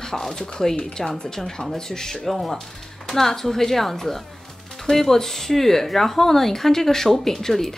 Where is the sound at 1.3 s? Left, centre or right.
Centre.